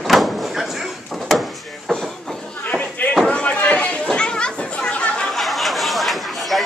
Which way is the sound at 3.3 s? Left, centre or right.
Left.